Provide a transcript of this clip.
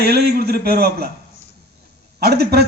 எழுதி கொடுத்துட்டு போயிருவாப்ல. அடுத்து.